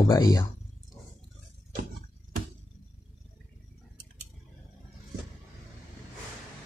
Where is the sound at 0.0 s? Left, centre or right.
Centre.